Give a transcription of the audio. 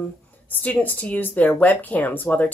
students to use their webcams while they're